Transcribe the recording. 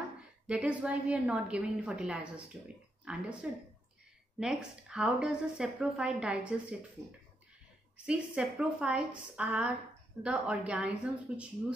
That is why we are not giving fertilizers to it. Understood? Next, how does a saprophyte digest its food? See, saprophytes are the organisms which use